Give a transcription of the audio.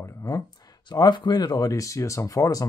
Huh? So I've created already here some folders on